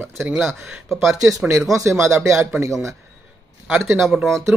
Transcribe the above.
சரிங்களா? இப்போ பர்ச்சேஸ் பண்ணியிருக்கோம், சேம் அதை அப்படியே ஆட் பண்ணிக்கோங்க. அடுத்து என்ன பண்ணுறோம்?